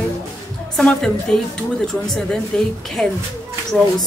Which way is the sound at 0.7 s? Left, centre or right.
Centre.